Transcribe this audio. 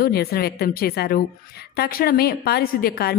నిరసన వ్యక్తం చేశారు. తక్షణమే పారిశుద్ధ్య కార్మికులు.